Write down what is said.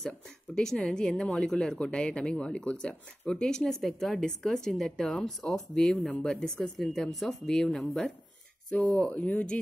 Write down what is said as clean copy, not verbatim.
Rotational energy எந்த மாலிகூலில் இருக்கும்? Diatomic molecules. Rotational spectra discussed in the terms of wave number. Discussed in terms of wave number. So mu g.